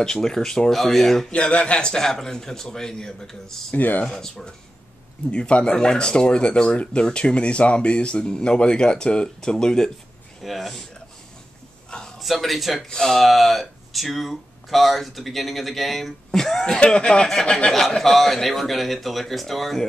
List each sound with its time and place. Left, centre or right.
0.0 s a man's voice: centre
1.3 s a man's voice: left; by 3.7 s centre
3.7 s speech: left
4.0 s a man's voice: centre
5.3 s speech: centre
10.4 s speech: centre
12.2 s a man's voice: centre